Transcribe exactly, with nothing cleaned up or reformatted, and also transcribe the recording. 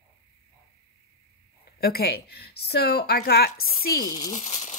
Okay, so I got C.